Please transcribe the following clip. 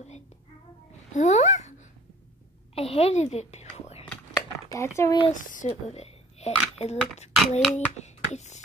Huh? I heard of it before. That's a real suit of it. It looks clearly. It's.